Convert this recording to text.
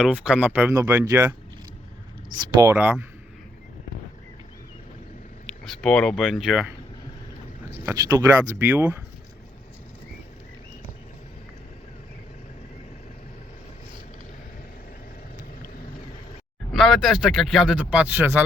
Ciężarówka na pewno będzie spora. Sporo będzie. Znaczy tu grad zbił. No ale też tak jak jadę, to patrzę za